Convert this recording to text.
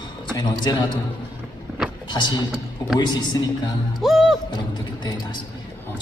저희는 언제라도 다시 모일 수 있으니까 여러분들 그때 다시.